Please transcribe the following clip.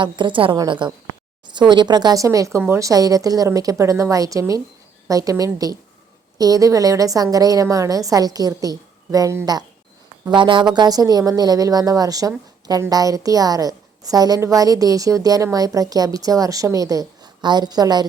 അഗ്രചർവണകം. സൂര്യപ്രകാശമേൽക്കുമ്പോൾ ശരീരത്തിൽ നിർമ്മിക്കപ്പെടുന്ന vitamin vitamin D. ഏത് വിളയുടെ സങ്കരയിനമാണ് സൽകീർത്തി? വെണ്ട. വനാവകാശ നിയമം നിലവിൽ വന്ന വർഷം 2006. സൈലന്റ് വാലി ദേശീയോദ്യാനമായി പ്രഖ്യാപിച്ച വർഷമേത്? 19.